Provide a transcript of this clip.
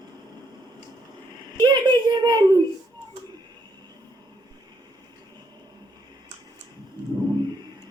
Jedhi jabeeni.